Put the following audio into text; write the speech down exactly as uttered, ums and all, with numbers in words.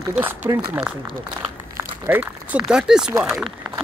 To the sprint muscle group, right? So that is why.